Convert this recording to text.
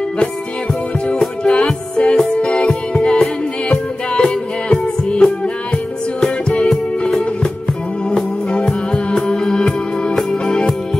Was dir gut tut, lass es beginnen, in dein Herz hineinzudringen.